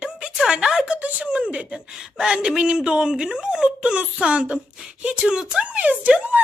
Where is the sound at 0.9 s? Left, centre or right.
Right.